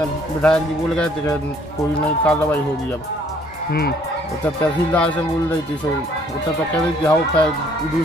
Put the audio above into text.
विधायक जी बोल गए थे कि कोई नहीं कार्रवाई होगी अब। तो तहसीलदार से बोल रही थी, सो उतना तो कह रही थी हाँ। फिर।